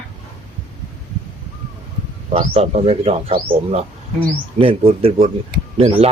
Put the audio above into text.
ฝากต้อนพ่อแม่พี่น้องครับผมเนาะ เน้นบุญเป็นบุญ เน้นล่าง